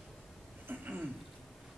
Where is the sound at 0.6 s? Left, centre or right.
Right.